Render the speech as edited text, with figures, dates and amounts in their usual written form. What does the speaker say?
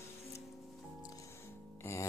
And